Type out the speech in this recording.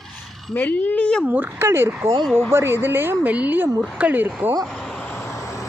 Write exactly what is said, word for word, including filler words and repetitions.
மெல்லிய முற்கள் இருக்கும். ஒவ்வொரு இதுலேயும் மெல்லிய முற்கள் இருக்கும்.